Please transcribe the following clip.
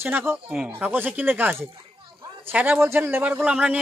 না। কাগজে কি লেখা আছে? সেটা বলছেন লেবারগুলো আমরা নিয়ে।